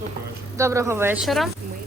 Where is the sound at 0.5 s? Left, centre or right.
Centre.